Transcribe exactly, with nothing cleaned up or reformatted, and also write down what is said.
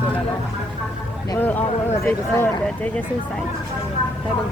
เออเอาเออเดี๋ยวเออเดี๋ยวเจ๊จะซื้อใส่ ใส่เบิ่ง.